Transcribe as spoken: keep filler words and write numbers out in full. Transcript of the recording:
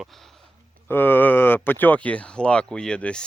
Е, потьоки лаку є десь.